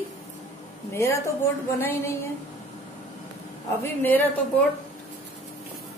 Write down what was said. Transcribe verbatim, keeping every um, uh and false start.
मेरा तो बोट बना ही नहीं है अभी, मेरा तो बोट।